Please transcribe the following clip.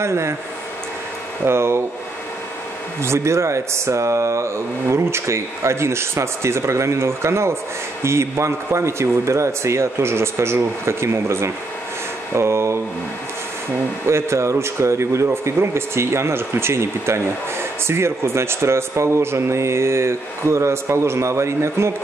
Выбирается ручкой один из 16 запрограммированных каналов, и банк памяти выбирается, я тоже расскажу, каким образом. Это ручка регулировки громкости, и она же включение питания. Сверху, значит, расположена аварийная кнопка.